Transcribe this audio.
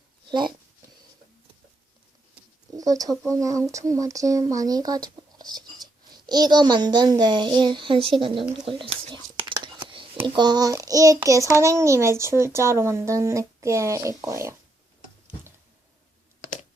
렛. 이거 저번에 엄청 많이, 많이 가지고 먹었어요. 이거 만드는데 1시간 정도 걸렸어요. 이거 이렇게 선생님의 출자로 만든 액괴일 거예요.